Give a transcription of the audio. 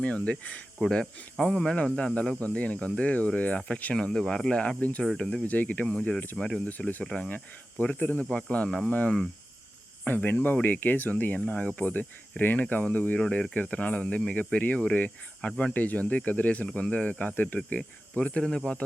வந்து கூட அவங்க மேலே வந்து அந்த அளவுக்கு வந்து எனக்கு வந்து ஒரு அஃபெக்ஷன் வந்து வரல அப்படின்னு சொல்லிட்டு வந்து விஜய் கிட்டே மூஞ்சில் அடிச்ச மாதிரி வந்து சொல்லி சொல்கிறாங்க. பொறுத்திருந்து பார்க்கலாம் நம்ம வெண்பாவுடைய கேஸ் வந்து என்ன ஆக போகுது. ரேணுகா வந்து உயிரோடு இருக்கிறதுனால வந்து மிகப்பெரிய ஒரு அட்வான்டேஜ் வந்து கதிரேசனுக்கு வந்து காத்துட்ருக்கு. பொறுத்திருந்து பார்த்தா.